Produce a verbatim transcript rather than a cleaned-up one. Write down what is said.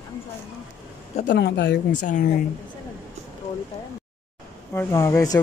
Tatanong nga tayo kung saan ang Trolley tayo. Alright mga guys, so.